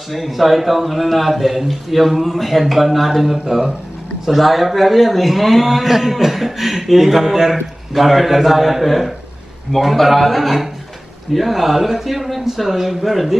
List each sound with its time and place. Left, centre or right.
0.1 s a man's voice: centre
3.3 s speech: centre
4.3 s a man's voice: centre